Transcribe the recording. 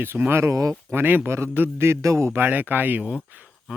ಸುಮಾರು ಕೊನೆ ಬರೆದಿದ್ದವು ಬಾಳೆಕಾಯಿಯು.